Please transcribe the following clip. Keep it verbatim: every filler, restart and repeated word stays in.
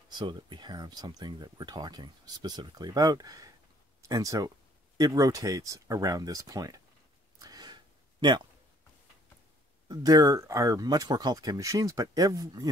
so that we have something that we're talking specifically about. And so it rotates around this point. Now, there are much more complicated machines, but every, you